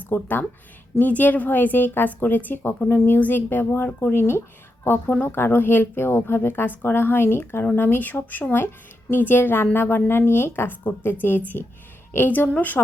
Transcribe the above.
করতাম। নিজের ভয়েসেই কাজ করেছি, কখনো মিউজিক ব্যবহার করিনি, কখনো কারো হেল্পে ওভাবে কাজ করা হয়নি, কারণ আমি সব সময় নিজের রান্না বান্না নিয়েই কাজ করতে চেয়েছি। এই জন্য সব।